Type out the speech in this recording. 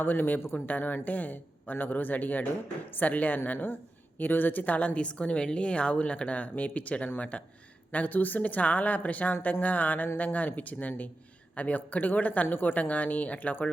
ఆవుల్ని మేపుకుంటాను అంటే మొన్న ఒకరోజు అడిగాడు. సర్లే అన్నాను. ఈరోజు వచ్చి తాళం తీసుకొని వెళ్ళి ఆవుల్ని అక్కడ మేపించాడనమాట. నాకు చూస్తుంటే చాలా ప్రశాంతంగా, ఆనందంగా అనిపించిందండి. అవి ఒక్కటి కూడా తన్నుకోవటం కానీ అట్లా ఒకళ్ళు.